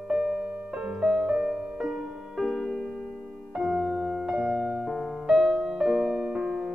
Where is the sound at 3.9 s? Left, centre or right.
Centre.